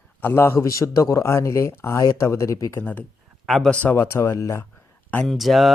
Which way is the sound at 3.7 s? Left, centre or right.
Centre.